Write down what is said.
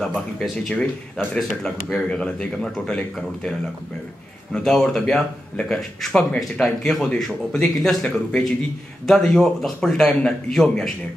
دا باقي پیسې چې وې، دا 63 لاک روپۍ وې، که غلطۍ کوم نه، ټوټل 1 کروڑ 13 لاک روپۍ وې. نو دا ورته بیا لکه 6 میاشتې ټایم کېښودی شو او په دې کې 10 لکه روپۍ چې دي، دا د یو د خپل ټایم نه یو میاشت لیټ.